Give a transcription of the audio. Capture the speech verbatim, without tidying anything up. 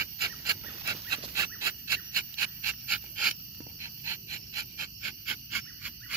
(no speech)